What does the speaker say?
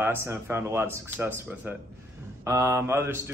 And I found a lot of success with it. Other students.